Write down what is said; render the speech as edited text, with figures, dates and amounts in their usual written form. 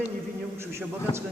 Niewinnie uczył się bogactwa.